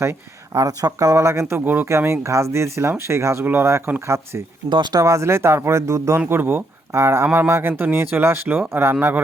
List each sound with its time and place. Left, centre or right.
0.5 s speech: right
4.7 s speech: right
5.0 s speech: right
6.2 s speech: right